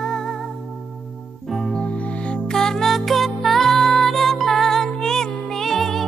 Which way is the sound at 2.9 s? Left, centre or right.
Centre.